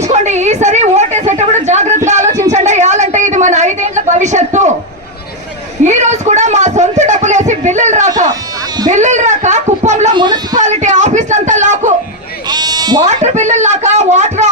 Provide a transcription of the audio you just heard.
ఈసారి ఓటేసేటప్పుడు జాగ్రత్తగా ఆలోచించండి. యాలంటే ఇది మన 5 ఏళ్ల భవిష్యత్తు. ఈ రోజు కూడా మా సొంత డబ్బులేసి బిల్లులు రాక కుప్పంలో మున్సిపాలిటీ ఆఫీసులంతా లాకు, వాటర్ బిల్లులు లాక వాటర్.